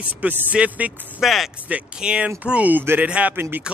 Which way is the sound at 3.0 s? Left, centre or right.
Centre.